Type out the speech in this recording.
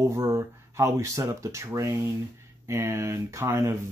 Over how we set up the terrain and kind of